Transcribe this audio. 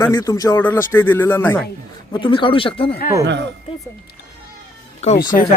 आणि तुमच्या ऑर्डरला स्टे दिलेला नाही, मग तुम्ही काढू शकता ना? का हो, काय?